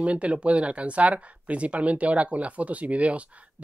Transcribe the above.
Lo pueden alcanzar, principalmente ahora con las fotos y videos.